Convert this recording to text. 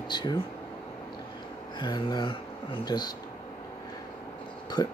2, and I'm just put